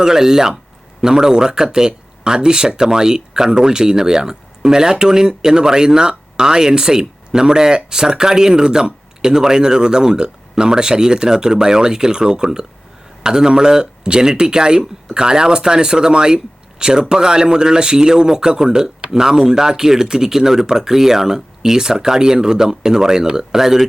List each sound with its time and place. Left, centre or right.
0.0 s speech: centre